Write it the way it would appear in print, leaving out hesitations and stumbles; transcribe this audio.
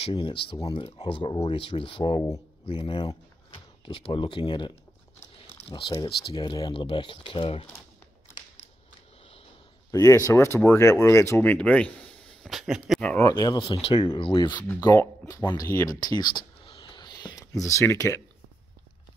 Assuming that's the one that I've got already through the firewall there now, just by looking at it. I say that's to go down to the back of the car. But yeah, so we have to work out where that's all meant to be. Alright, the other thing too, we've got one here to test is the centre cap.